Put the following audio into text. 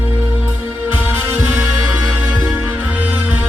(no speech)